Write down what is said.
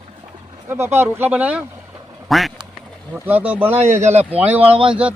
એ બાપા, રોટલા બનાયા? રોટલા તો બનાવીએ છે, એટલે પોણી વાળવાનું છે.